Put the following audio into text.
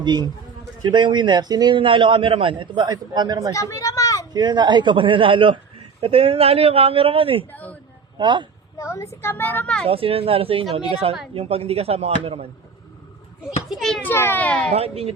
Ding. Sino ba yung winner? Sino yung nanalo, cameraman? Ito ba? Ito po cameraman. Cameraman! Sino na? Ay, ikaw ba nanalo? Ito yung nanalo yung cameraman eh. Ha? Nauna si cameraman. So, sino nanalo sa inyo? Hindi kasama, yung pag hindi kasama cameraman. Si teacher. Bakit di nyo